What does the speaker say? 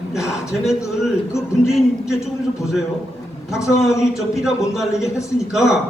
야, 쟤네들 그 문재인 이제 조금 있으면 보세요. 박상학이 저 삐라 못 날리게 했으니까.